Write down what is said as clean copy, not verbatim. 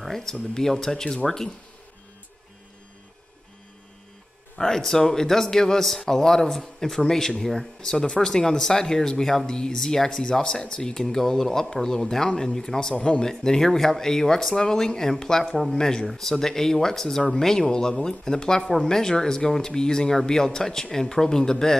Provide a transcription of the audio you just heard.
All right, so the BLTouch is working. All right, so it does give us a lot of information here. So the first thing on the side here is we have the Z-axis offset, so you can go a little up or a little down, and you can also home it. Then here we have AUX leveling and platform measure. So the AUX is our manual leveling, and the platform measure is going to be using our BLTouch and probing the bed.